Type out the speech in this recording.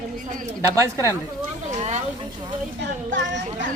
డబ్బా తీసుకురండి.